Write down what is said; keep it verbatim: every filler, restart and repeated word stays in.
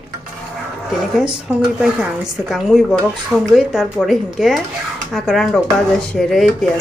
Tini khe songui paikha ang swkang mui borok songui, tarpore hinkhe akran rok baja serui piyaj.